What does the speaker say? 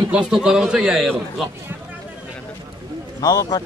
कस्तो कराउँछ या हेरौँ ल।